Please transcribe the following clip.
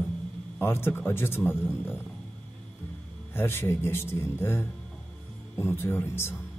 Artık acıtmadığında, her şey geçtiğinde unutuyor insan.